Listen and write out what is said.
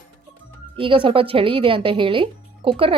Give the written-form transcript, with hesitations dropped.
ಈಗ ಸ್ವಲ್ಪ ಚಳಿ ಇದೆ ಅಂತ ಹೇಳಿ ಕುಕ್ಕರ್.